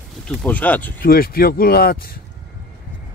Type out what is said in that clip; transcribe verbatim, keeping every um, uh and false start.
É tudo para os ratos. Tu és pior que os ratos.